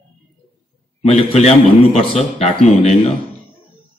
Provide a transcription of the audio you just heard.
मैले खुल्याम भन्नुपर्छ, ढाँट्नु हुँदैन।